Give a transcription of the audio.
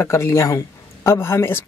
कर लिया हूँ। अब हमें इस